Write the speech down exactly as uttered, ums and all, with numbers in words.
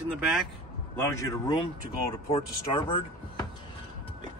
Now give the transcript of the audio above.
In the back, allows you the room to go to port to starboard.